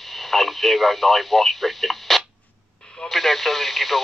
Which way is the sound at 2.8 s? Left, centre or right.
Left.